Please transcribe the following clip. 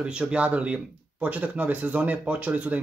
Objavili početak nove sezone, počeli su da im